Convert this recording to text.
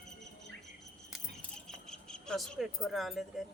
పసుపు ఎక్కువ రాలేదు కానీ.